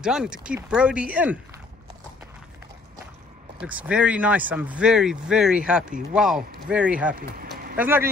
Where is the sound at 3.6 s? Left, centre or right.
Centre.